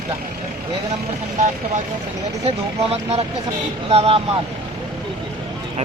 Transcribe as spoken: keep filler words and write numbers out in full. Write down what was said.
एक नंबर संडास के बाजू में बिक, इसे धूप में मत न रख के सब खुला माल।